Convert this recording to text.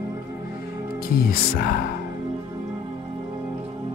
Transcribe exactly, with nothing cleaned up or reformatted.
Киса.